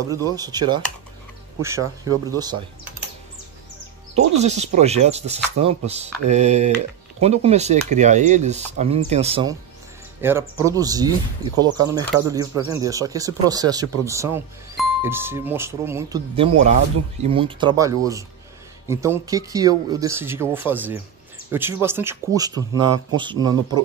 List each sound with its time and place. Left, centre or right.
0.4 s speech: centre
4.4 s speech: right